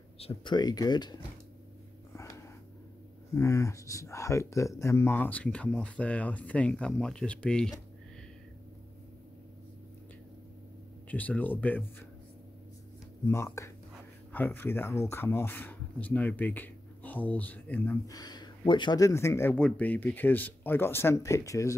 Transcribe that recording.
So pretty good. Just hope that their marks can come off there. I think that might just be just a little bit of muck. Hopefully that'll all come off. There's no big holes in them, which I didn't think there would be, because I got sent pictures.